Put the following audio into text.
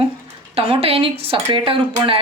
Tomato ಏನಕ್ಕೆ ಸಪ್ರೇಟಾಗಿ ರುಬ್ಕೊಂಡು.